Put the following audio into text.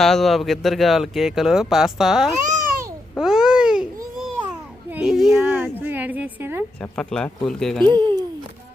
రాజుబాబుకి ఇద్దరు కావాలి కేకులు, పాస్తా. ఓయ్. అయ్యా, చూడు ఎడ చేశారా. చెప్పట్లా కూల్ కేక్ అని.